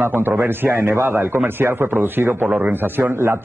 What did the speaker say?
Una controversia en Nevada. El comercial fue producido por la organización.